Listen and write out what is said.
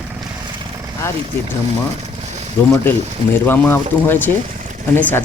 આ રીતે ડ્રમમાં raw material ઉમેરવામાં આવતું હોય છે અને સાથે.